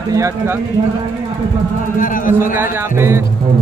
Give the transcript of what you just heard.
याद का। So guys यहाँ पे।